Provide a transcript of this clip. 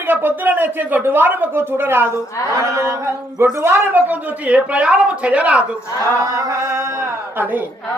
పొద్దున లేచి గొడ్డువారి ముఖం చూడరాదు, గొడ్డువారి ముఖం చూసి ఏ ప్రయాణము చేయరాదు అని.